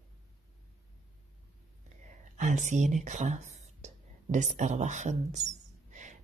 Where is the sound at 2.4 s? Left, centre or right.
Right.